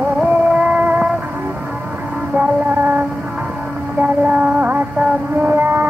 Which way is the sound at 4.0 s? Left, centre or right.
Right.